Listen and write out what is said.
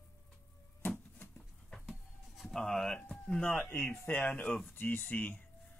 Not a fan of DC.